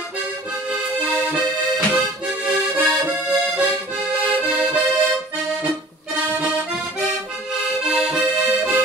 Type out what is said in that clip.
(no speech)